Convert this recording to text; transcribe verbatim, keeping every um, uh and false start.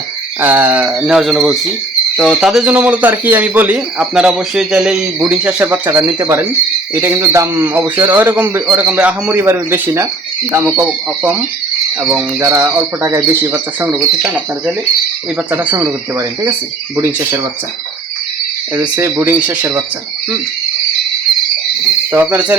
আহ, নেওয়ার জন্য বলছি। তো তাদের জন্য মূলত আর কি আমি বলি, আপনারা অবশ্যই চাইলে এই বোর্ডিং শেষের বাচ্চাটা নিতে পারেন। এটা কিন্তু দাম অবশ্যই ওরকম ওরকম আহামরি এবার বেশি না, দামও কম- কম। এবং যারা অল্প টাকায় বেশি বাচ্চা সংগ্রহ করতে চান, আপনারা চাইলে এই বাচ্চাটা সংগ্রহ করতে পারেন, ঠিক আছে? বোর্ডিং শেষের বাচ্চা, এটা হচ্ছে বোর্ডিং শেষের বাচ্চা। হুম, তো আপনারা চাইলে।